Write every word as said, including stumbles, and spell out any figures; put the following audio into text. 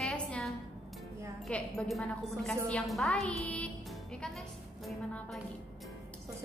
S-nya. Ya. Kayak bagaimana komunikasi Sosial. Yang baik, ya kan, Nes? Bagaimana apa lagi?